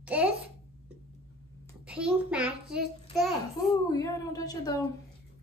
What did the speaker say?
This pink matches this. Ooh, yeah, don't touch it though.